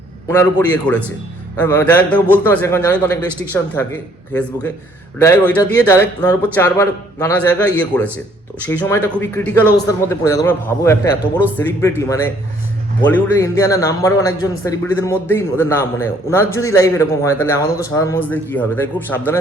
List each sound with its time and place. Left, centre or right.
0.3 s a man's voice: centre
5.2 s a man's voice: centre